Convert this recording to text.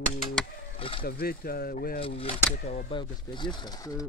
Excavate where we will set our biogas digester. So.